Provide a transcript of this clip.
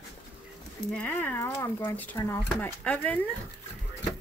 Now I'm going to turn off my oven.